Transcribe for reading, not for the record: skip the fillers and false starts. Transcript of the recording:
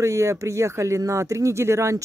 Приехали на 3 недели раньше.